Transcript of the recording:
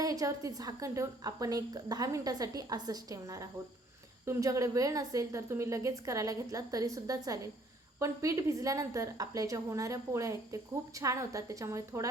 ह्याच्यावरती झाकण ठेवून आपण एक 10 मिनिटासाठी असंच ठेवणार आहोत. तुमच्याकडे वेळ नसेल तर तुम्ही लगेच करायला घेतला तरीसुद्धा चालेल, पण पीठ भिजल्यानंतर आपल्या ज्या होणाऱ्या पोळ्या आहेत ते खूप छान होतात, त्याच्यामुळे थोडा